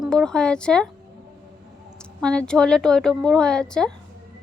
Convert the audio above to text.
হয়েছে, মানে ঝোলে টইটম্বুর হয়েছে।